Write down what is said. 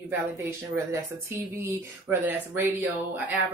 Validation, whether that's a TV, whether that's radio,